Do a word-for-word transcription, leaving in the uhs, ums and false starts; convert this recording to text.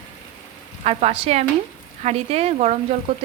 আর পাশে আমি হাঁড়িতে গরম জল করতে।